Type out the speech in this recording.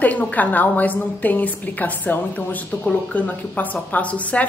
Tem no canal, mas não tem explicação, então hoje eu tô colocando aqui o passo a passo certo.